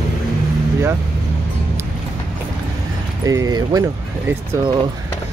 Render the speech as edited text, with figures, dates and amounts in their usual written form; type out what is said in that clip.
¿Ya? Bueno, esto.